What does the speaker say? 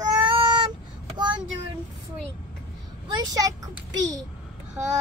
Wandering freak. Wish I could be.